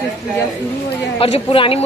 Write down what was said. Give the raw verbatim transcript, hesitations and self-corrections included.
पूजा शुरू हो जाएगा। और जो पुरानी।